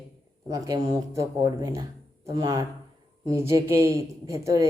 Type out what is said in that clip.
তোমাকে মুক্ত করবে না, তোমার নিজেকেই ভেতরে।